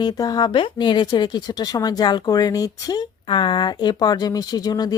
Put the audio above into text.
নিতে হবে। নেড়ে চেড়ে কিছুটা সময় জাল করে নিচ্ছি। আর এ পর্যায়ে মিষ্টির জন্য দিয়ে